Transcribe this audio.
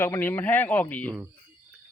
อกมันนี่มันแห้งออกดี